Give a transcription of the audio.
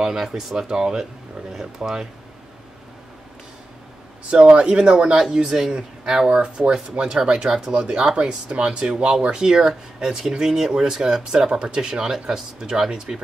Automatically select all of it. We're going to hit apply. So even though we're not using our fourth 1 terabyte drive to load the operating system onto, while we're here and it's convenient, we're just going to set up our partition on it because the drive needs to be